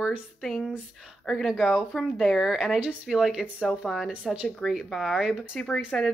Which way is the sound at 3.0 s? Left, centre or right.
Centre.